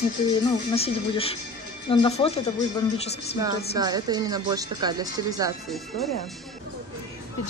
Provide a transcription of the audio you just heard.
Ты, ну, носить будешь. Но на фото это будет бомбически смотреться. Да, это именно больше такая для стилизации история.